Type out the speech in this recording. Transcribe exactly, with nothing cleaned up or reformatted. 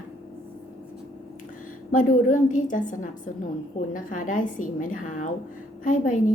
มาดูเรื่องที่จะสนับสนุนคุณนะคะ ได้สี่ไม้เท้าไพ่ใบนี้